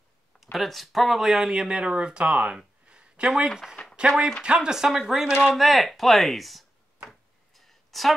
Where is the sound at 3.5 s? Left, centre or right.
Centre.